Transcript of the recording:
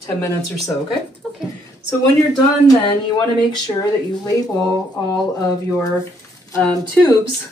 10 minutes or so, okay? Okay. So when you're done, then you want to make sure that you label all of your tubes.